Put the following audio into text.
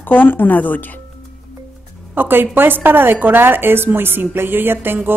con una duya. Ok, pues para decorar es muy simple. Yo ya tengo